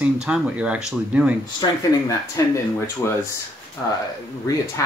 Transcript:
Same time, what you're actually doing, strengthening that tendon which was reattached.